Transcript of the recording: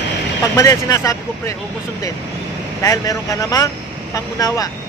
Pag mali ang sinasabi ko, pre, huwag mo sundin. Dahil meron ka namang pangunawa.